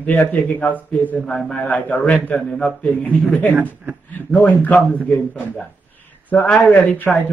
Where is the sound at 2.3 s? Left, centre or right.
Centre.